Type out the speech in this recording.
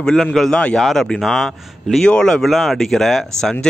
வில்லன்கள் தான் யார் அப்படின்னா லியோவில் வில்லன் அடிக்கிற சஞ்சய்.